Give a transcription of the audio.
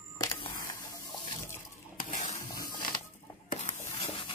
(no speech)